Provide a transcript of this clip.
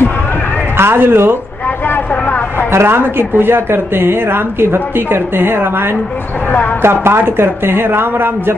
आज लोग राम की पूजा करते हैं, राम की भक्ति करते हैं, रामायण का पाठ करते हैं, राम राम जप।